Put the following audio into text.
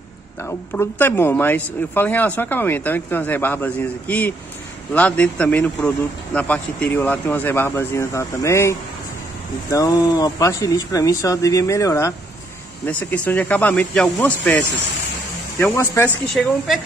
Tá, o produto é bom, mas eu falo em relação ao acabamento. Tá vendo que tem umas rebarbazinhas aqui? Lá dentro também no produto, na parte interior lá tem umas rebarbazinhas lá também. Então a Plastilite pra mim só devia melhorar nessa questão de acabamento de algumas peças. Tem algumas peças que chegam a um.